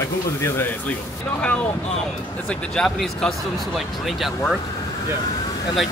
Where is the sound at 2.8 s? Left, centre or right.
Centre.